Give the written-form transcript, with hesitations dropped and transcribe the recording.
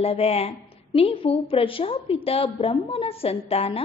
ಅಲ್ಲವೇ? ನೀವು ಪ್ರಜಾಪಿತ ಬ್ರಹ್ಮನ ಸಂತಾನ.